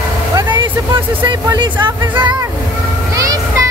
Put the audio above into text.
What are you supposed to say, police officer? Please.